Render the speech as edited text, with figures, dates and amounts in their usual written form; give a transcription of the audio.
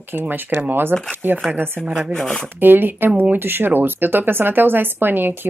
Pouquinho mais cremosa e a fragrância é maravilhosa. Ele é muito cheiroso. Eu tô pensando até usar esse paninho aqui.